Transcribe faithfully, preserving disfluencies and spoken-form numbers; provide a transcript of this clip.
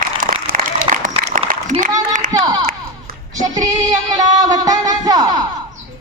श्रीमंत क्षत्रिय कुलावतंस.